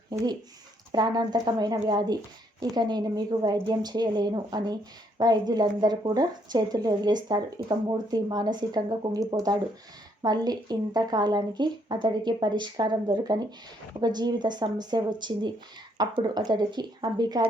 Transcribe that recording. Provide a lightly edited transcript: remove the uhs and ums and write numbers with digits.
ఇది ప్రాణాంతకమైన వ్యాధి, ఇక నేను మీకు వైద్యం చేయలేను అని వైద్యులందరూ కూడా చేతులు వదిలేస్తారు. ఇక మూర్తి మానసికంగా కుంగిపోతాడు. మళ్ళీ ఇంతకాలానికి అతడికి పరిష్కారం దొరకని ఒక జీవిత సమస్య వచ్చింది. అప్పుడు అతడికి ఆ బికారి.